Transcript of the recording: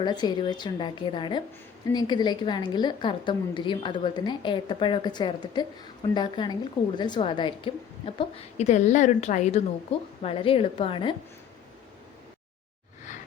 ചേരുവ വെച്ചുണ്ടാക്കിയതാണ്. നിങ്ങൾക്ക് ഇതിലേക്ക് വേണമെങ്കിൽ കറുത്ത മുന്തിരിയും അതുപോലെ തന്നെ ഏത്തപ്പഴമൊക്കെ ചേർത്തിട്ട് ഉണ്ടാക്കുകയാണെങ്കിൽ കൂടുതൽ സ്വാദായിരിക്കും. അപ്പോൾ ഇതെല്ലാവരും ട്രൈ ചെയ്ത് നോക്കൂ, വളരെ എളുപ്പമാണ്.